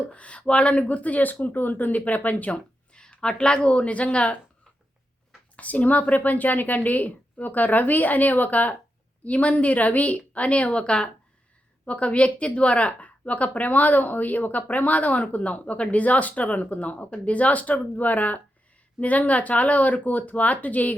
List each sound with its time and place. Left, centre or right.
0.1 s a woman's voice: left
2.5 s a woman's voice: left
5.5 s a woman's voice: left